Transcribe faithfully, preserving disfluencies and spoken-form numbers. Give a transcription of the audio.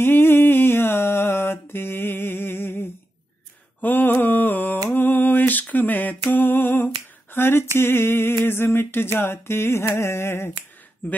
आती। ओ इश्क में तो हर चीज मिट जाती है।